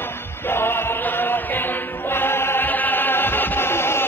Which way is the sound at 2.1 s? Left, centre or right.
Left.